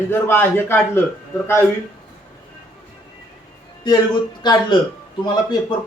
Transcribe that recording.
जर बाह्य काढलं तर काय होईल? तेलुगूत काढलं तुम्हाला पेपर.